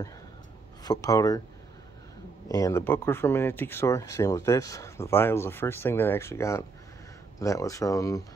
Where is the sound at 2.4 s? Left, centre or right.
Centre.